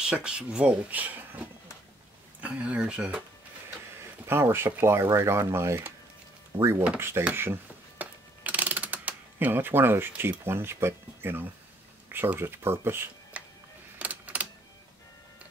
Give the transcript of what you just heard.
6 volts. There's a power supply right on my rework station. You know, it's one of those cheap ones, but, you know, serves its purpose.